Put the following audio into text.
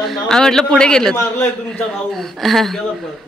आम्ही म्हटलं पुढे गेलं. मारलाय तुमचा भाऊ, गेला पळत.